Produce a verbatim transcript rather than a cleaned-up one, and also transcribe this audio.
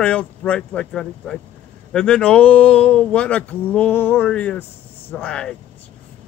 Trails bright like honey tight. And then, oh, what a glorious sight.